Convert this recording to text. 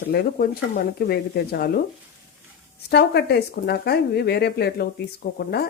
లేదు, కొంచెం మనకి వేగితే చాలు. స్టవ్ కట్టేసుకున్నాక ఇవి వేరే ప్లేట్లో తీసుకోకుండా